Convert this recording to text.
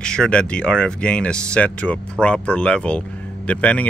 Make sure that the RF gain is set to a proper level, depending.